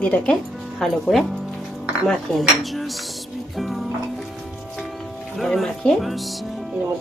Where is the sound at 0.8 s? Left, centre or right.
Centre.